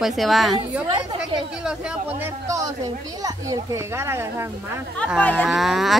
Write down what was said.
Pues se va. Yo pensé que aquí los iban a poner todos en fila y el que llegara a agarrar más. Ah,